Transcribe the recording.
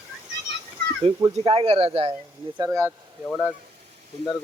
Swimming पूलची काय गरज आहे? निसर्गात एवढा सुंदर.